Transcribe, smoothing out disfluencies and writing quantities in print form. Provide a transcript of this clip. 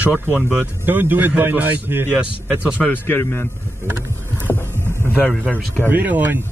Short one, but don't do it by night here. Yes, it was very scary, man. Very, very scary. Weer een.